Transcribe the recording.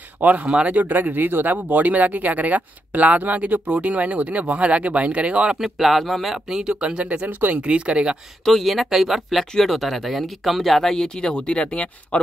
और हमारा जो ड्रग रिलीज होता है वो बॉडी में जाके क्या करेगा, प्लाज्मा की जो प्रोटीन बाइंडिंग होती है ना वहाँ जाके बाइंड करेगा और अपने प्लाज्मा में अपनी जो कंसंट्रेशन उसको इंक्रीज करेगा। तो ये ना कई बार फ्लक्चुएट होता रहता है, यानी कि कम ज़्यादा ये चीज़ें होती रहती हैं। और